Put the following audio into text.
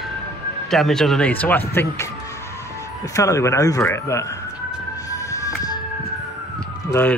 Damage underneath, so I think it felt like we went over it, but although